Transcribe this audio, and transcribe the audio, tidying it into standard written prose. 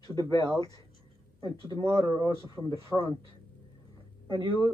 to the belt and to the motor also from the front. And you